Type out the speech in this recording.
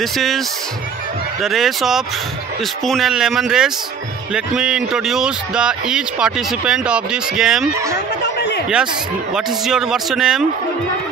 This is the race of spoon and lemon race. Let me introduce the each participant of this game. Yes, what's your name?